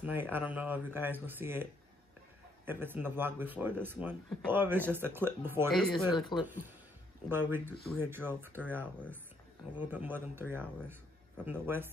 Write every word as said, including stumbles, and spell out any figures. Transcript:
Night. I don't know if you guys will see it, if it's in the vlog before this one, or if it's just a clip before this clip. It's just A clip. But we we had drove three hours, a little bit more than three hours from the west.